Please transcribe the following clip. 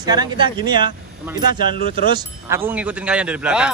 Sekarang kita gini ya. Kita jalan lurus terus, aku ngikutin kalian dari belakang.